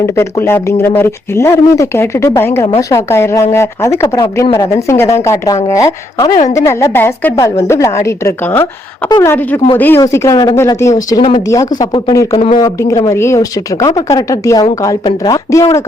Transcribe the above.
ரெண்டு பேருக்குள்ள அப்படிங்கிற மாதிரி எல்லாருமே இதை கேட்டுட்டு பயங்கரமா ஷாக் ஆயிடுறாங்க. அதுக்கப்புறம் அப்படின்னு நம்ம ரதன் சிங்கை தான் காட்டுறாங்க. அவன் வந்து நல்லா பேஸ்கெட் பால் வந்து விளையாடிட்டு இருக்கான். அப்போ விளையாடிட்டு இருக்கும் போதே யோசிக்கிறான், நடந்து எல்லாத்தையும் யோசிச்சுட்டு நம்ம தியாக்கு சப்போர்ட் பண்ணிருக்கணுமோ அப்படிங்கிற மாதிரியே யோசிச்சுட்டு இருக்கான். அப்ப கரெக்டா தியாவும் கால் பண்றா. தியாவோட